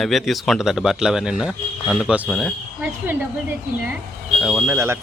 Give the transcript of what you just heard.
అవే తీసుకుంటుందట బట్టలు అవన్నీ, అందుకోసమనే. మర్చిపోయిన, డబ్బులు తెచ్చినా. ఉన్నాయి ఎలా.